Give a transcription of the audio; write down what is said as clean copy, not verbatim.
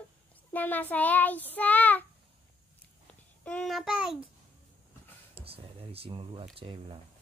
Nama saya Aisyah. Apa lagi? Saya dari Simeulue Aceh bilang.